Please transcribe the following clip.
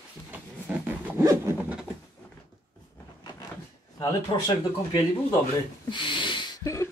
Ale proszek do kąpieli był dobry.